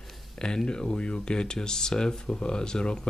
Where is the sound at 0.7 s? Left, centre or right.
Left.